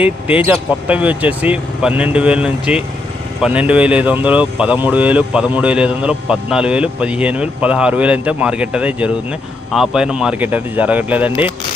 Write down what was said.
తేజ కొత్తవి వచ్చేసి 12,000 నుంచి 12,500, 13,000, 13,500, 14,000, 15,000, 16,000 అయితే మార్కెట్ అయితే జరుగుతుంది. ఆ పైన మార్కెట్ అయితే జరగట్లేదండి.